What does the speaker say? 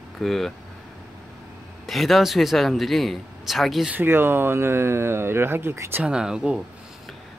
대다수의 사람들이 자기 수련을 하기 귀찮아하고.